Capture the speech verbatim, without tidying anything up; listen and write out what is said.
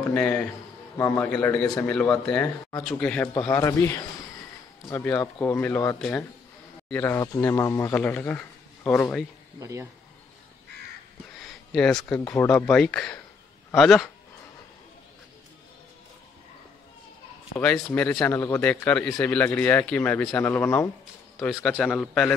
अपने मामा के लड़के से मिलवाते हैं। आ चुके हैं बाहर अभी, अभी आपको मिलवाते हैं। ये रहा अपने मामा का लड़का। और भाई बढ़िया। ये है इसका घोड़ा बाइक। आजा। तो गाइस मेरे चैनल को देखकर इसे भी लग रही है कि मैं भी चैनल बनाऊं, तो इसका चैनल पहले।